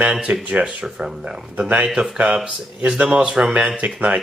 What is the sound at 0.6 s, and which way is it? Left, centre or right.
Speech, centre.